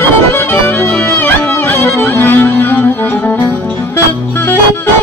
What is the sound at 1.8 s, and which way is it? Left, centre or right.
Music, left.